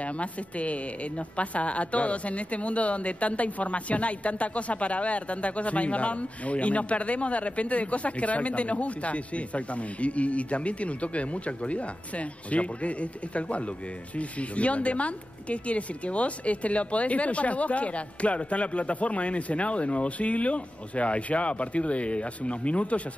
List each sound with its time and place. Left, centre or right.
0.0 s a woman's voice: left